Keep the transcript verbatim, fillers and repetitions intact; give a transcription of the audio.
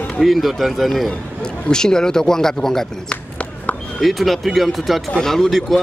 Hii ndio Tanzania. Ushindi wa leo utakuwa ngapi kwa ngapi? Hii tunapiga mtu tatu, anarudi kwa.